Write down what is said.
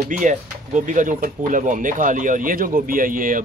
गोभी है, गोभी का जो ऊपर फूल है वो हमने खा लिया, और ये जो गोभी है ये।